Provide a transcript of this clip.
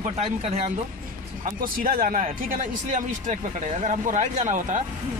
ऊपर टाइम का ध्यान दो, हमको सीधा जाना है, ठीक है ना, इसलिए हम इस ट्रैक पे खड़े हैं। अगर हमको राइट जाना होता।